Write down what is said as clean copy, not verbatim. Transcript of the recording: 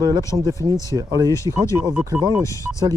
Lepszą definicję, ale jeśli chodzi o wykrywalność celi